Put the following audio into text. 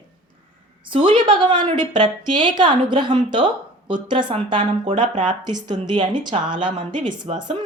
సూర్యభగవానుడి ప్రత్యేక అనుగ్రహంతో పుత్ర సంతానం కూడా ప్రాప్తిస్తుంది అని చాలామంది విశ్వాసం.